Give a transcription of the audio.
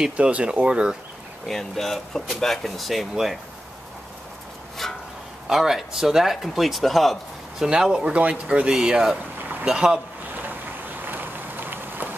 Keep those in order and put them back in the same way. All right, so that completes the hub. So now what we're going to, or the hub.